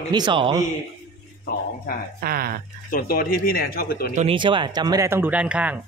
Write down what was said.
นี่สอง ที่สองใช่ ส่วนตัวที่พี่แนนชอบคือตัวนี้ ตัวนี้ใช่ป่ะจำไม่ได้ต้องดูด้านข้าง